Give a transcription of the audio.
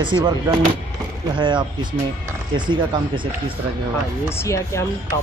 AC work done है आपकी इसमें, एसी का काम कैसे किस तरह के होगा? हाँ, एसी आके हम।